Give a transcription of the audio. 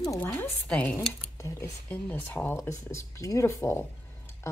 The last thing that is in this haul is this beautiful